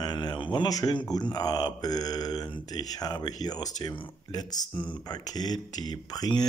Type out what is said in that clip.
Einen wunderschönen guten Abend. Ich habe hier aus dem letzten Paket die Pringles.